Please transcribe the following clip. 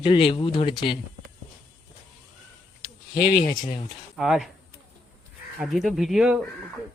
লেবু ধরেছে, হেভি হয়েছে লেবুটা। আর আজকে তো ভিডিও।